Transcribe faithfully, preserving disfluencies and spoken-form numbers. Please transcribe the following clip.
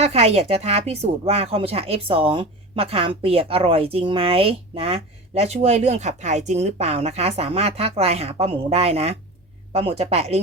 ถ้าใครอยากจะท้าพิสูจน์ว่าคอมบูชา เอฟ สอง มะขามเปียกอร่อยจริงไหมนะ และช่วยเรื่องขับถ่ายจริงหรือเปล่านะคะ สามารถทักไลน์หาป้าหมูได้นะ ป้าหมูจะแปะลิงก์